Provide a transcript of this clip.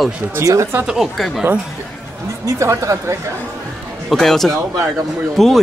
Oh shit, Het staat erop, kijk maar. Wat? Niet te hard eraan trekken. Oké, wat is het? Wel, maar ik kan het moeilijk. Pool.